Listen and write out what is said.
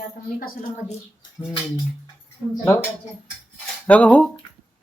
आता मी कशाला मध्ये? तुमच्या लाव. दोघांच्या. लाव हो.